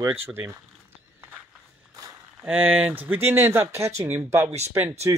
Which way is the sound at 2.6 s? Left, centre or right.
Right.